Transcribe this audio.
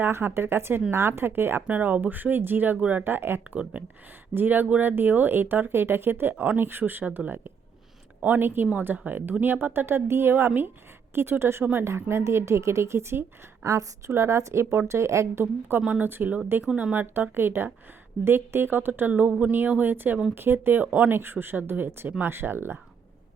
হাতের কাছে না থাকে আপনারা অবশ্যই জিরা গুঁড়াটা অ্যাড করবেন। জিরা গুঁড়া দিয়েও এই তরকারিটা খেতে অনেক সুস্বাদু লাগে, অনেকই মজা হয়। ধনিয়া পাতাটা দিয়েও আমি কিছুটা সময় ঢাকনা দিয়ে ঢেকে রেখেছি। চুলার আঁচ এ পর্যায়ে একদম কমানো ছিল। দেখুন আমার তরকারিটা দেখতে কতটা লোভনীয় হয়েছে এবং খেতে অনেক সুস্বাদু হয়েছে, মাশাআল্লাহ।